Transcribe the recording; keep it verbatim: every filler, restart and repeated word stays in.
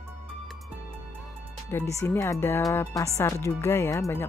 Dan di sini ada pasar juga ya, banyak.